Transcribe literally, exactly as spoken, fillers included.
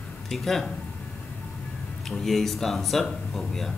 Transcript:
ठीक है, तो ये इसका आंसर हो गया।